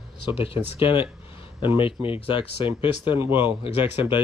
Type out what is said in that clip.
So they can scan it and make me exact same piston, well, exact same